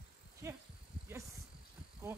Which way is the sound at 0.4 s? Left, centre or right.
Centre.